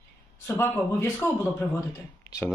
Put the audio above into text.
Собаку обов'язково було приводити? Це.